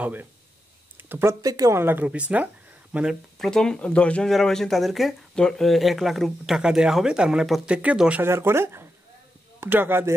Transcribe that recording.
হবে। তো প্রত্যেককে 1 লাখ রুপিস না, মানে প্রথম 10 জন যারা হয়েছেন তাদেরকে 1 লাখ টাকা দেওয়া হবে, তার মানে প্রত্যেককে 10,000 করে টাকা।